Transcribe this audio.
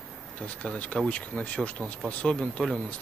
так сказать, в кавычках, на все, что он способен, то ли он.